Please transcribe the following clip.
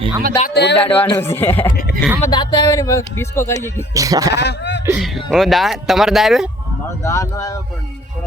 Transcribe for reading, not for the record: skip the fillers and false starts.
આમાં દાંત આવે. ઉડાડવાનું છે. આમાં દાંત આવે ને ડિસ્કો કરી. હું દા તમારે દા આવે? મારો દા નો આવ્યો પણ.